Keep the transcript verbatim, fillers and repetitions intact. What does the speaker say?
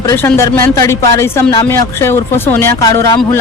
Operation दरम्यान तडीपार इसम नामे अक्षय उर्फ सोन्या काळूराम.